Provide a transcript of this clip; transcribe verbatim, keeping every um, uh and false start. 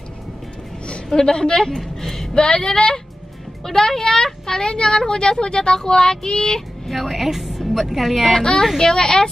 Udah deh, udah aja deh. Udah ya, kalian jangan hujat-hujat aku lagi. G W S buat kalian. Uh-uh, G W S.